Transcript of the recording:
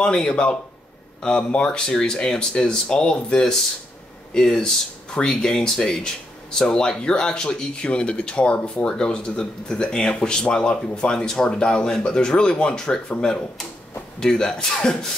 Funny about Mark series amps is all of this is pre-gain stage. So like you're actually EQing the guitar before it goes to the amp, which is why a lot of people find these hard to dial in. But there's really one trick for metal. Do that.